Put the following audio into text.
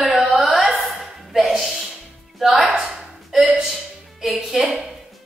5, 4, 3, 2,